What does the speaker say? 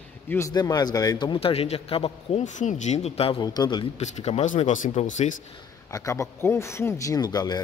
E os demais, galera. Então muita gente acaba confundindo, tá? Voltando ali para explicar mais um negocinho para vocês, acaba confundindo, galera.